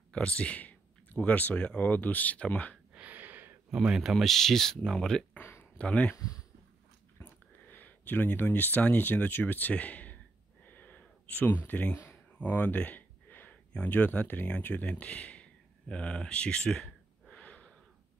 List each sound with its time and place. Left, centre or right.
0.1 s speech: centre
2.9 s gasp: centre
3.7 s speech: centre
5.4 s a sound: left
5.8 s speech: centre
6.1 s speech: left
7.2 s speech: left
10.6 s a sound: left
12.4 s speech: centre
15.9 s a sound: centre